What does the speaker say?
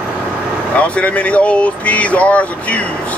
I don't see that many O's, P's, R's, or Q's.